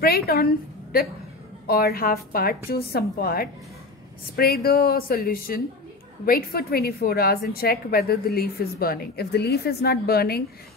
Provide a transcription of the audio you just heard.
Spray it on tip or half part, choose some part, spray the solution, wait for 24 hours and check whether the leaf is burning. If the leaf is not burning,